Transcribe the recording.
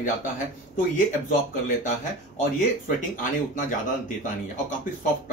जाता है, तो ये एब्जॉर्ब कर लेता है और ये स्वेटिंग आने उतना ज्यादा देता नहीं है और काफी सॉफ्ट।